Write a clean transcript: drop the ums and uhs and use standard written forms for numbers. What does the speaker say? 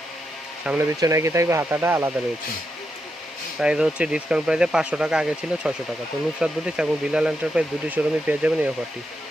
সামনে পিছনে একই থাকবে, হাতাটা আলাদা রয়েছে। প্রাইস হচ্ছে ডিসকাউন্ট প্রাইসে 500 টাকা, আগে ছিল 600 টাকা। তো নুসরাত বুটিক্স এবং বিলাল এন্টারপ্রাইজ দুটি শোরুমে পেয়ে যাবেন এই অফারটি।